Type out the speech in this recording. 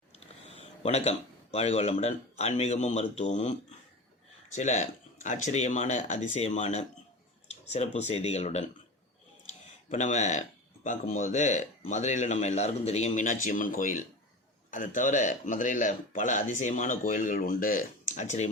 வணக்கம், வாழ்க வளமுடன். ஆன்மீகமும் மருத்துவமும் சில ஆச்சரியமான அதிசயமான சிறப்பு செய்திகளுடன். இப்போ நம்ம பார்க்கும்போது மதுரையில் நம்ம எல்லாருக்கும் தெரியும் மீனாட்சி அம்மன் கோயில். அதை தவிர மதுரையில் பல அதிசயமான கோயில்கள் உண்டு. ஆச்சரியமான.